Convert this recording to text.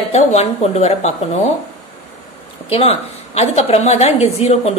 இடத்த 1 கொண்டு வர பார்க்கணும். ஓகேவா? அதுக்கப்புறமா தான் இங்க 0 கொண்டு.